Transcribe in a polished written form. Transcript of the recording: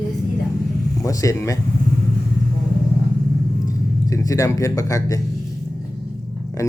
สีดำ บ่เส้นไหม เส้นสีดำเผ็ดบักคักเด้ อัน